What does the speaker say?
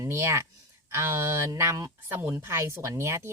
เนี่ย นำสมุนไพรส่วนเนี้ยที่